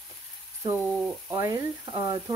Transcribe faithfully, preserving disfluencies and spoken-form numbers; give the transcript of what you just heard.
सो oil थोड़ा।